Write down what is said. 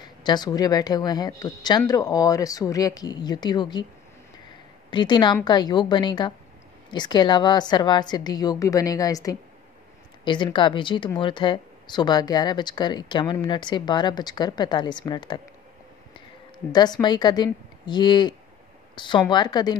जहाँ सूर्य बैठे हुए हैं, तो चंद्र और सूर्य की युति होगी। प्रीति नाम का योग बनेगा। इसके अलावा सर्वार्थ सिद्धि योग भी बनेगा इस दिन। इस दिन का अभिजीत मुहूर्त है सुबह 11:51 से 12:45 तक। 10 मई का दिन, ये सोमवार का दिन।